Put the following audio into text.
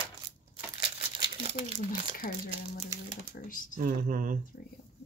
Can't believe the best cards are in literally the first three.